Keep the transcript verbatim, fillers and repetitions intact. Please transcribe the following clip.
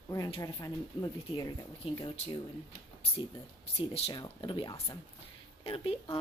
We're gonna try to find a movie theater that we can go to and see the see the show. It'll be awesome. It'll be awesome.